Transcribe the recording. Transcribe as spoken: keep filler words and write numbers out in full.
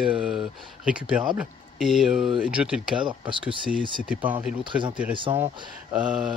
euh, récupérable. Et, euh, et de jeter le cadre parce que c'est, c'était pas un vélo très intéressant. Euh,